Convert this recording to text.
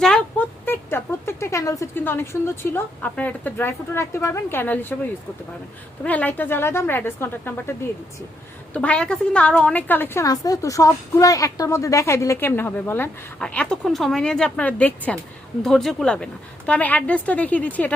যাই হোক, প্রত্যেকটা প্রত্যেকটা ক্যান্ডেল সেট কিন্তু অনেক সুন্দর ছিল। আপনারা এটাতে ড্রাই ফ্রুটও রাখতে পারবেন, ক্যান্ডেল হিসেবে ইউজ করতে পারবেন। তো ভাই, লাইটটা জ্বালায় দাও, আমরা অ্যাড্রেস কন্ট্যাক্ট নাম্বারটা দিয়ে দিচ্ছি। তো ভাইয়ের কাছে কিন্তু আরো অনেক কালেকশন আছে, তো সবগুলো একটার মধ্যে দেখাই দিলে কেমনে হবে বলেন? আর এতক্ষণ সময় নিয়ে যে আপনারা দেখছেন, ধৈর্য কুলাবে না। তো আমি অ্যাড্রেসটা দেখিয়ে দিচ্ছি। এটা।